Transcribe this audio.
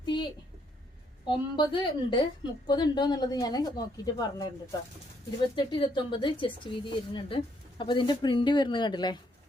9 ഉണ്ട്, 30 ഉണ്ടോ എന്നുള്ളത് ഞാൻ നോക്കിയിട്ട് പറഞ്ഞിട്ടുണ്ട് കേട്ടോ. 28 29 ചെസ്റ്റ് വീതി വരുന്നുണ്ട്. അപ്പോൾ ഇതിന്റെ പ്രിന്റ് വരുന്നത് കണ്ടില്ലേ?